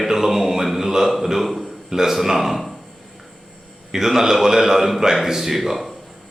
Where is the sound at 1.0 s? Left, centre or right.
Centre.